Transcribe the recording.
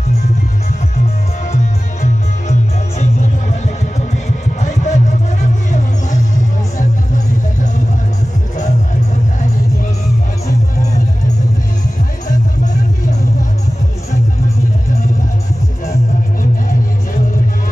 (no speech)